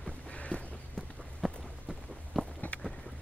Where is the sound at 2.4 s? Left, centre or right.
Centre.